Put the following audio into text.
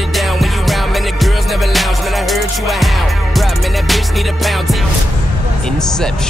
It down when you round, man, the girls never lounge. Man, I heard you a hound. Bruh, man, that bitch need a pound. Inception.